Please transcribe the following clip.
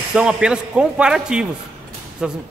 São apenas comparativos. Essas